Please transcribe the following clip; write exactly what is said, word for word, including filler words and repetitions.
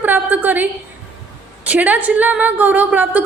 પ્રાપ્ત કરી ખેડા જિલ્લામાં ગૌરવ પ્રાપ્ત.